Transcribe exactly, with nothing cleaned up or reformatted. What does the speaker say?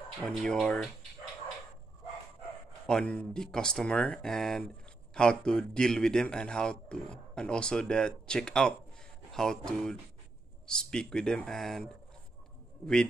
on your on the customer and how to deal with them, and how to and also the checkout, how to speak with them and with.